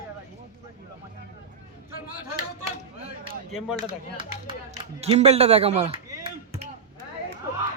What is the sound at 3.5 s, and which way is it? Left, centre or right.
Speech, centre.